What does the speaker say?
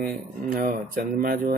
चंद्रमा जो।